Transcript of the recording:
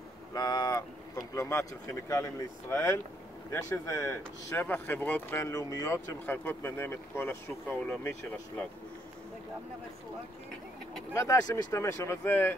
לקונגלומרט של כימיקלים לישראל. יש איזה 7 חברות בינלאומיות שמחלקות ביניהם את כל השוק העולמי של אשלג. זה גם לרפואה כאילו? ודאי שמשתמש, אבל זה.